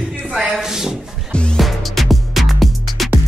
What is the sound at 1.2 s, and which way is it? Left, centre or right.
Music, centre.